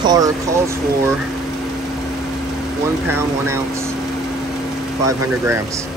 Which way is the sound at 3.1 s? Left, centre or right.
Centre.